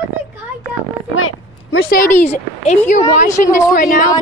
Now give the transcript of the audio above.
Wait, Mercedes, if you're watching this right now,